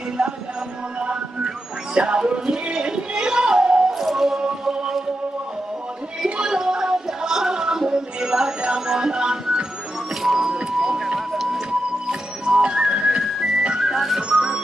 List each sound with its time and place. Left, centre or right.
0.2 s music: centre
4.0 s music: centre
4.4 s music: centre
6.4 s music: centre
10.2 s music: centre
10.8 s a sound: centre
12.1 s music: centre
13.7 s music: centre